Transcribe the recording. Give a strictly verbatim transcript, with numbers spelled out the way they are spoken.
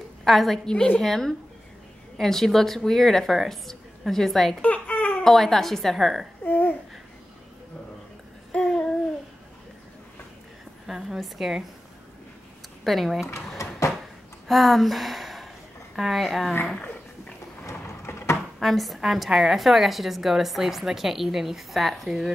I was like, you mean him? And she looked weird at first. And she was like, oh, I thought she said her. Uh, it was scary. But anyway, um, I, uh, I'm, I'm tired. I feel like I should just go to sleep since I can't eat any fat food.